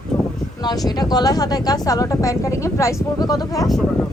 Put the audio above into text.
900। এটা গলায় হাতায় কাজ, সালোয়ারটা প্যান্ট কাটিং এর। প্রাইস পড়বে কত ভাইয়া? 900 টাকা।